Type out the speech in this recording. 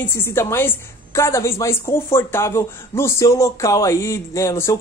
Se sinta cada vez mais confortável no seu local aí, né, no seu